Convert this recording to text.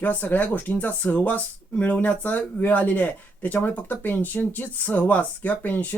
किंवा सगळ्या गोष्टींचा सहवास मिळवण्याचा वेळ आलेली आहे. त्याच्यामुळे फक्त पेन्शनचीच सहवास किंवा पेन्शन.